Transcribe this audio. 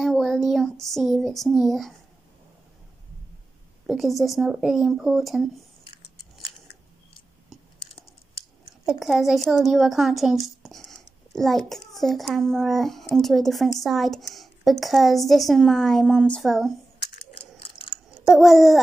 Well, you don't see if it's near, because that's not really important. Because I told you I can't change like the camera into a different side because this is my mom's phone. But well,